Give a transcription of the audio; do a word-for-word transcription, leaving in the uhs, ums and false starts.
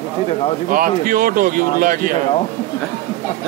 हाथ की ओट होगी उल्ला की।